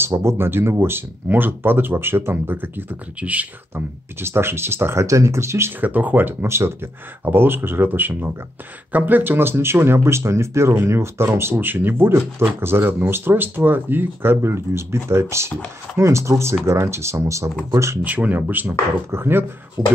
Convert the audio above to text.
Свободно 1,8. Может падать вообще там до каких-то критических там 500-600. Хотя не критических, этого хватит, но все-таки оболочка жрет очень много. В комплекте у нас ничего необычного ни в первом, ни во втором случае не будет. Только зарядное устройство и кабель USB Type-C. Ну, инструкции, гарантии, само собой. Больше ничего необычного в коробках нет.